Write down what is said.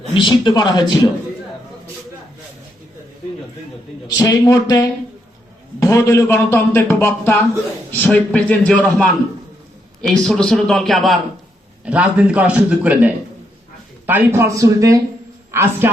নিষিদ্ধ করা হয়েছিল। সেই মুহূর্তে বহুদলীয় গণতন্ত্রের প্রবক্তা শহীদ প্রেসিডেন্ট জিয়াউর রহমান এই ছোট ছোট দলকে আবার রাজনীতি করার সুযোগ করে দেয়। তারই ফলশ্রুতিতে আজকে।